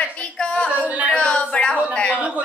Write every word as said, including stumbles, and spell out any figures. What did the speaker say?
पति का उम्र बड़ा होता है।